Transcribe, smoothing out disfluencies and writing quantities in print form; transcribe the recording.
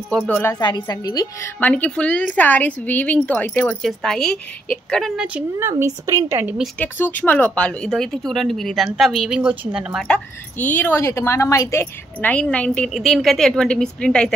Super డోలా శారీస్ అండి ఇవి. మనకి ఫుల్ శారీస్ వీవింగ్తో అయితే వచ్చేస్తాయి. ఎక్కడన్నా చిన్న మిస్ప్రింట్ అండి, మిస్టేక్, సూక్ష్మ లోపాలు. ఇదైతే చూడండి మీరు, ఇదంతా వీవింగ్ వచ్చిందన్నమాట. ఈ రోజైతే మనం అయితే 919, దీనికైతే ఎటువంటి మిస్ప్రింట్ అయితే.